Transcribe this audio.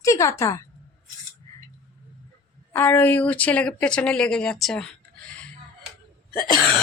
কথা। আর ওই ছেলেকে পেছনে লেগে যাচ্ছে।